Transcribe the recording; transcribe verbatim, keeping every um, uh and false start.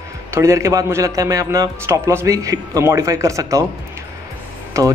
थोड़ी देर के बाद मुझे लगता है मैं अपना स्टॉप लॉस भी मॉडिफाई कर सकता हूँ। तो।